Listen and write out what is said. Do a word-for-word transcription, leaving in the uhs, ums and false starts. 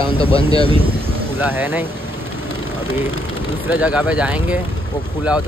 तो बंद है अभी, खुला है नहीं। अभी दूसरे जगह पे जाएंगे, वो खुला हो।